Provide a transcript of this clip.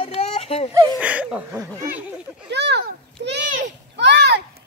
2, 3, 4.